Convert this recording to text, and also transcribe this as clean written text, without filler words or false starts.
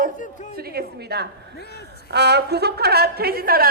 줄이겠습니다. 구속하라, 퇴진하라.